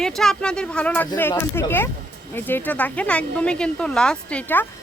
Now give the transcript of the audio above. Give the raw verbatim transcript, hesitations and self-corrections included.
এটা আপনাদের ভালো লাগবে এখান থেকে। এই যে এটা দেখেন, একদমই কিন্তু লাস্ট এটা।